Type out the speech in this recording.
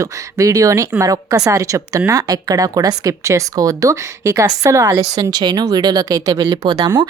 వీడియోని మరొక్కసారి చెప్తున్నా, ఎక్కడా కూడా స్కిప్ చేసుకోవద్దు. ఇక అస్సలు ఆలస్యం చేయను, వీడియోలోకి అయితే వెళ్ళిపోదాము.